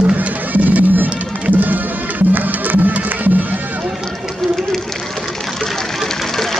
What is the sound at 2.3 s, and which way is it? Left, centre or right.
Music, right.